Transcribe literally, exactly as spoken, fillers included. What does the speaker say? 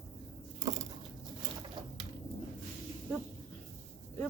อึ๊บ อึ๊บ